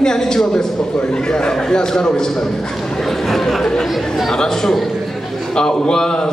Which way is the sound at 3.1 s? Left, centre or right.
Centre.